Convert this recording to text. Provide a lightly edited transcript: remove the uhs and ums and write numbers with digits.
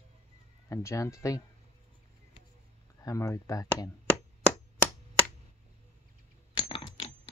and gently hammer it back in.